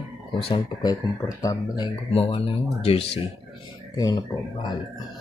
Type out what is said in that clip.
Kung saan po kayo komportable gumawa ng jersey. Kayo na po bahala.